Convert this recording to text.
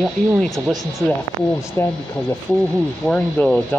You don't need to listen to that fool instead, because the fool who's wearing the